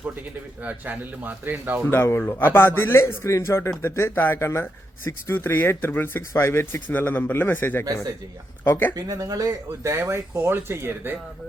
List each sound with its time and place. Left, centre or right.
0.6 s speech: centre
1.8 s speech: left
9.0 s speech: right
9.8 s speech: right